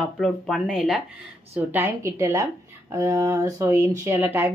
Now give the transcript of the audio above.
Upload பண்ணல. So time கிட்டலை. So இன்ஷியலாக time.